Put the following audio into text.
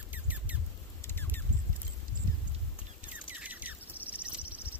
(no speech)